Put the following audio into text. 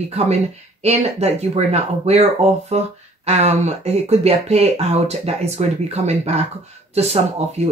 Coming in that you were not aware of. It could be a payout that is going to be coming back to some of you.